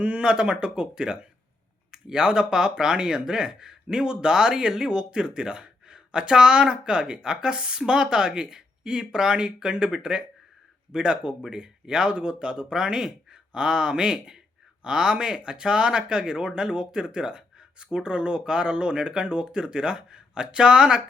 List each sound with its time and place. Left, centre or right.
0.2 s speech: right